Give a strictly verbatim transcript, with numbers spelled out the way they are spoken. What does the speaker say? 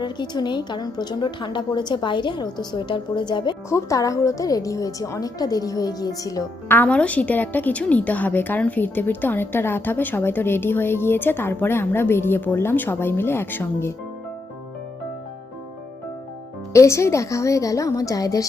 আর কিছু নেই, কারণ প্রচণ্ড ঠান্ডা পড়েছে বাইরে, আর ও তো সোয়েটার পরে যাবে। খুব তাড়াহুড়োতে রেডি হয়েছি, অনেকটা দেরি হয়ে গিয়েছিল। আমারও শীতের একটা কিছু নিতে হবে, কারণ ফিরতে ফিরতে অনেকটা রাত হবে। সবাই তো রেডি হয়ে গিয়েছে, তারপরে আমরা বেরিয়ে পড়লাম সবাই মিলে একসঙ্গে। এসেই দেখা হয়ে গেল আমার জায়েদের।